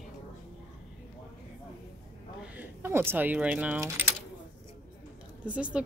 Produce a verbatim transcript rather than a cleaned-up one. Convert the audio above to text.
I won't tell you right now. Does this look